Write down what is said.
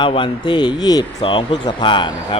วันที่ 22 พฤษภานะครับ